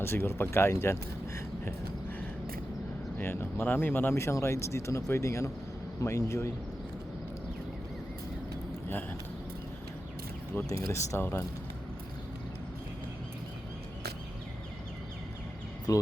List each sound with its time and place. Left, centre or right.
0.0 s speech: left
3.2 s speech: left
10.7 s speech: left
11.2 s speech: left
15.9 s speech: left